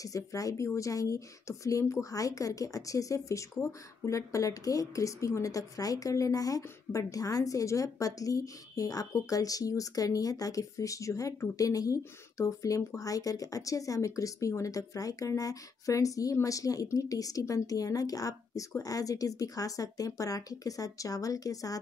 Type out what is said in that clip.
से फ्राई भी हो जाएंगी। तो फ्लेम को हाई करके अच्छे से फ़िश को उलट पलट के क्रिस्पी होने तक फ्राई कर लेना है। बट ध्यान से जो है पतली आपको कलछी यूज़ करनी है ताकि फ़िश जो है टूटे नहीं। तो फ्लेम को हाई करके अच्छे से हमें क्रिस्पी होने तक फ्राई करना है। फ्रेंड्स, ये मछलियाँ इतनी टेस्टी बनती हैं ना कि आप इसको as it is भी खा सकते हैं, पराठे के साथ, चावल के साथ।